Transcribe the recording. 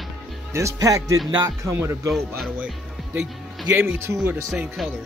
This pack did not come with a gold, by the way. They gave me two of the same color.